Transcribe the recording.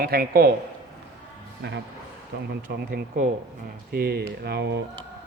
แทงโก้ นะครับ2002แทงโก้ที่เรา